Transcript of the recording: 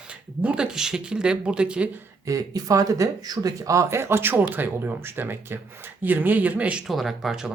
Buradaki şekilde, buradaki ifade de şuradaki AE açıortay oluyormuş demek ki. 20'ye 20 eşit olarak parçalamış.